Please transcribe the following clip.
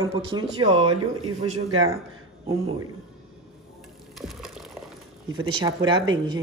Um pouquinho de óleo e vou jogar o molho. E vou deixar apurar bem, gente.